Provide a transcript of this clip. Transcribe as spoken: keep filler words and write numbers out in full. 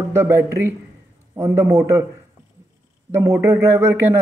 The battery on the motor. The motor driver can